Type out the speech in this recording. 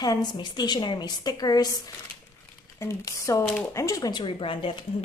Pens, my stationery, my stickers. And so I'm just going to rebrand it.